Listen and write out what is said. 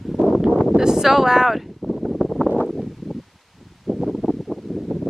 It's so loud.